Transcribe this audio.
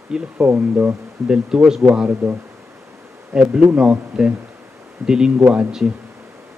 Il fondo del tuo sguardo è blu notte di linguaggi.